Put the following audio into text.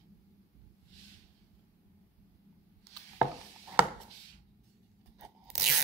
(no speech)